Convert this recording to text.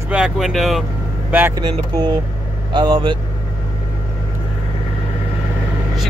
Back window, backing in the pool. I love it. She